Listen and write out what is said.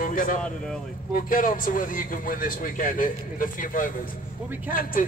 We started early. We'll get on to whether you can win this weekend in a few moments. What we can do.